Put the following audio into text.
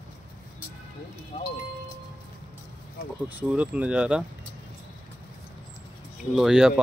खूबसूरत नज़ारा लोहिया।